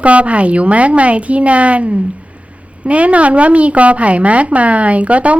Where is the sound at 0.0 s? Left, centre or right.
Right.